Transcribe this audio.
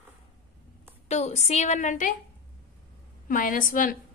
2, C1 అంటే -1.